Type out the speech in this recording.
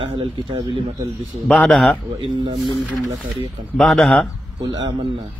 Ahlal kitaabi lima talbisuuna. Baadaha. Wa inna minhum la fariqan. Baadaha. Qul amanna.